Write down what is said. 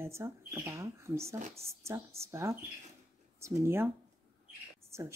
3 4 5 6 7 8 6.